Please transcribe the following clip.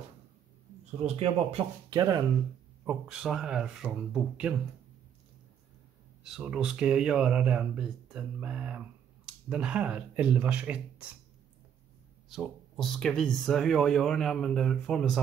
Så då ska jag bara plocka den också här från boken. Så då ska jag göra den biten med den här 1121. Så, och så ska jag visa hur jag gör när jag använder formelsamlaren.